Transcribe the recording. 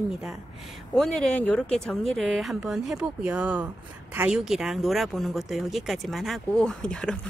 오늘은 이렇게 정리를 한번 해보고요. 다육이랑 놀아보는 것도 여기까지만 하고 여러분.